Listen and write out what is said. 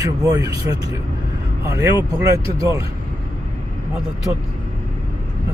Boju, svetliju. Ali evo pogledajte dole. Mada to na